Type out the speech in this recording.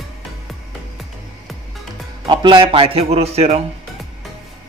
Apply Pythagoras theorem.